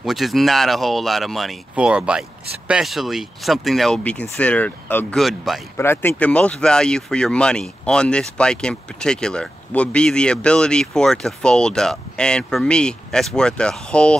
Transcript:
Which is not a whole lot of money for a bike, especially something that will be considered a good bike. But I think the most value for your money on this bike in particular would be the ability for it to fold up. And for me, that's worth a whole